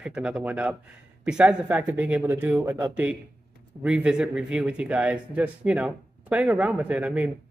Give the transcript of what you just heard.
Picked another one up. Besides the fact of being able to do an update, revisit, review with you guys, just, you know, playing around with it. I mean,